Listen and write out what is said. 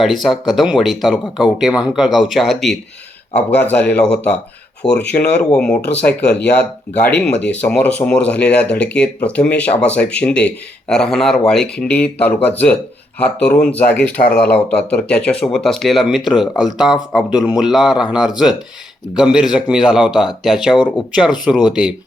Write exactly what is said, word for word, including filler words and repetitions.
गाडीचा कदमवाडी, तालुका कवठे महांकाळ गावच्या हद्दीत अपघात झालेला होता. फॉर्च्युनर व मोटरसायकल या गाडींमध्ये समोरासमोर झालेल्या धडकेत प्रथमेश आबासाहेब शिंदे, राहणार वाळेखिंडी, तालुका जत हा तरुण जागीच ठार झाला होता. तर त्याच्यासोबत असलेला मित्र अल्ताफ अब्दुल मुल्ला, राहणार जत, गंभीर जखमी झाला होता. त्याच्यावर उपचार सुरू होते.